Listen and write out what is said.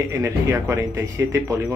Energía 47, Polígono.